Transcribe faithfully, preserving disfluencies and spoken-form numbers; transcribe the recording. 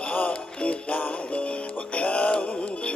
Heart desire will come.